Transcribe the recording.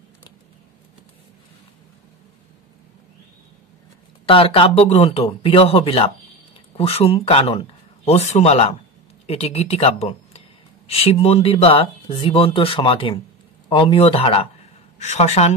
তার কাব্যগ্রন্থ বিরহ বিলাপ, কুসুম কানন, অশ্রুমালা, এটি গীতিকাব্য, শিব মন্দির বা জীবন্ত সমাধি, অমিয় ধারা, শ্মশান।